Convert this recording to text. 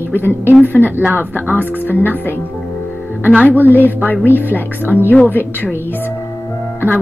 With an infinite love that asks for nothing, and I will live by reflex on your victories, and I